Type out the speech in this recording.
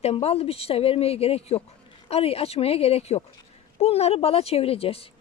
Ballı bir çıta vermeye gerek yok. Arıyı açmaya gerek yok. Bunları bala çevireceğiz.